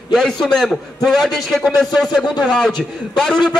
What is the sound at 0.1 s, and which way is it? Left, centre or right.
A man's voice, centre.